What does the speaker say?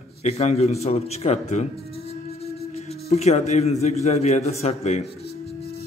Ekran görüntüsü alıp çıkarttırın. Bu kağıdı evinizde güzel bir yerde saklayın.